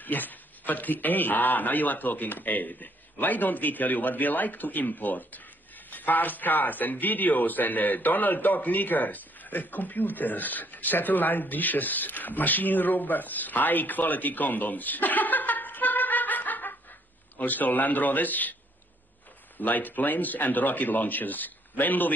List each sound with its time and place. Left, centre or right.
0.0 s a man's voice: left
19.6 s a man's voice: left